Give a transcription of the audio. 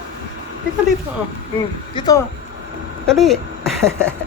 Dito, dito. Oh. Dito. Dali.